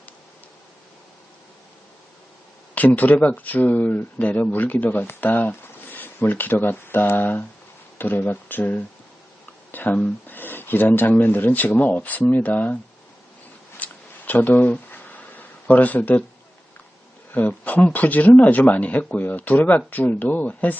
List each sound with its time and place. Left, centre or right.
2.7 s speech: left
13.7 s a sound: left
17.3 s speech: left